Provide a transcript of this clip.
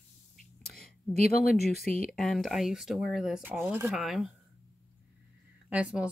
Viva La Juicy, and I used to wear this all the time. And it smells